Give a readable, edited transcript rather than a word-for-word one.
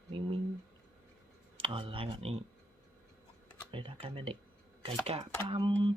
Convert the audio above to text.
วิ่งวิ่ง ออนไลน์ก่อนนี่ เรดาร์การแม่เด็กไก่กาปั๊ม